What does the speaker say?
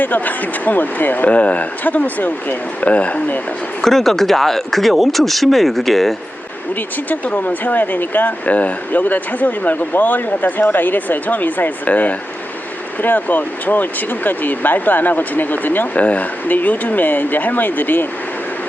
가 말도 못해요. 예. 차도 못 세우게 해요. 예. 동네에다가. 그러니까 그게 엄청 심해요, 그게. 우리 친척들 오면 세워야 되니까 예. 여기다 차 세우지 말고 멀리 갖다 세워라 이랬어요. 처음 이사했을 때. 예. 그래갖고 저 지금까지 말도 안 하고 지내거든요. 예. 근데 요즘에 이제 할머니들이.